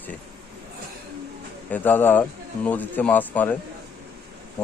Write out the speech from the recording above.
এ দাদা নদীতে মাছ মারে।